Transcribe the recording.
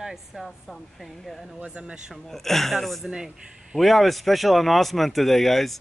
I saw something and it was a mushroom. I thought it was an egg. We have a special announcement today, guys.